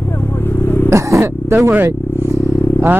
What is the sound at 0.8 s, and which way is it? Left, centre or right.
Speech, right.